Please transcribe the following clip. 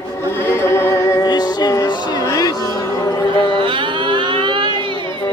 Ixi, ixi, ixi.